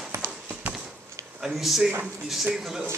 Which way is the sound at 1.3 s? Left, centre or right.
Centre.